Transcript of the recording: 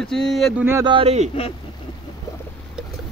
ये दुनियादारी।